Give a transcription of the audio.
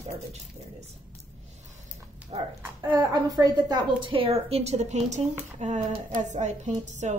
Garbage. There it is. All right. I'm afraid that that will tear into the painting as I paint, so.